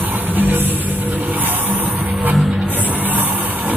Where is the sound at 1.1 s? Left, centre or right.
Right.